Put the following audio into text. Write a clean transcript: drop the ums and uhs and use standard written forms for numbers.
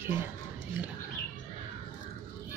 ये।